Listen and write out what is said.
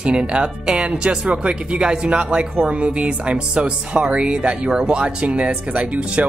And up. And just real quick, if you guys do not like horror movies, I'm so sorry that you are watching this, because I do show